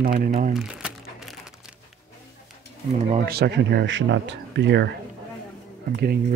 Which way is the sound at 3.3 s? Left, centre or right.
Right.